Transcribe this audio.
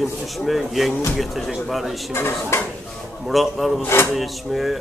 Тюшмей, енгил гетежек бары ишибиз. Муратларыбызгъа да етишмеге.